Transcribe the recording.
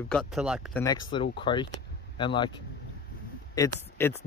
We've got to like the next little creek and like it's